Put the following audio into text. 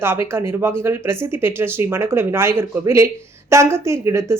தவெக நிர்வாகிகள் பிரசித்தி பெற்ற ஸ்ரீ மணக்குள விநாயகர் கோவிலில் தங்கத்தேர் இழுத்து.